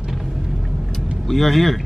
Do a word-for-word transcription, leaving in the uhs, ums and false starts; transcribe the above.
We are here.